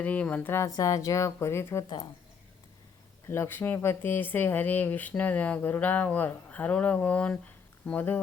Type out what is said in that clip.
मंत्राचा जप करीत होता. लक्ष्मीपती श्रीहरी विष्णू गरुडावर आरूढ होऊन मधु.